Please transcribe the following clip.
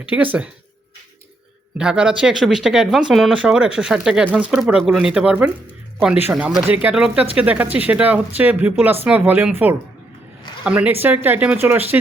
ঠিক আছে? ঢাকার আছে 120 টাকা অ্যাডভান্স, অন্যান্য শহর 160 টাকা অ্যাডভান্স করে প্রোডাক্টগুলো নিতে পারবেন কন্ডিশনে। আমরা যে ক্যাটালগটা আজকে দেখাচ্ছি সেটা হচ্ছে ভিপুল আসমা ভলিউম 4। আমরা নেক্সট আরেকটা আইটেমে চলে আসছি।